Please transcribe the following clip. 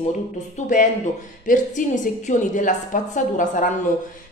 Tutto stupendo, persino i secchioni della spazzatura saranno